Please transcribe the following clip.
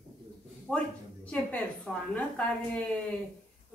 Orice persoană care